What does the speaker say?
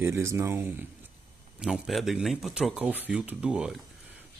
Eles não pedem nem para trocar o filtro do óleo.